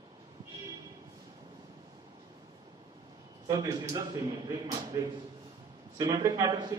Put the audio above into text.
So this is a symmetric matrix. Symmetric matrix.